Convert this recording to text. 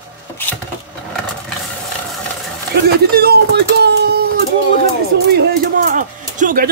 حلو يا تنين. Oh my God، والله كان حيسويها يا جماعة. شوف قاعد.